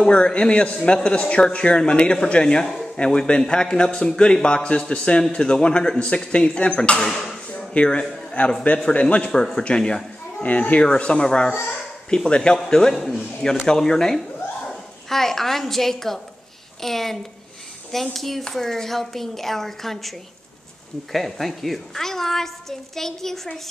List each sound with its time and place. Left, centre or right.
0.0 s a man's voice: left
10.4 s a man's voice: left; by 12.9 s centre
12.9 s a woman's voice: centre
13.4 s a woman's voice: centre